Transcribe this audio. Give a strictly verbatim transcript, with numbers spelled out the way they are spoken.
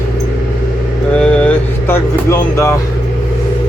E, tak wygląda.